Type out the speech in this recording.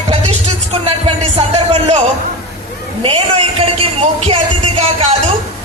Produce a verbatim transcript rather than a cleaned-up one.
ప్రతిష్ఠించుకున్నటువంటి సందర్భంలో నేను ఇక్కడికి ముఖ్య అతిథిగా కాదు.